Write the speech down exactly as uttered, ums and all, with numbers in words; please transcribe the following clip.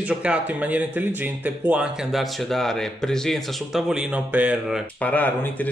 Giocato in maniera intelligente può anche andarci a dare presenza sul tavolino per sparare unità.